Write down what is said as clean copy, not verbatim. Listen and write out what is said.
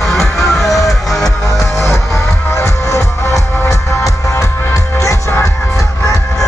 Get your hands up.